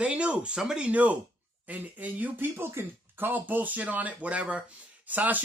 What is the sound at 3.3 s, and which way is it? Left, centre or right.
Speech, right.